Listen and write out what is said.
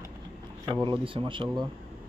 কেবলও দিছে মাশাআল্লাহ।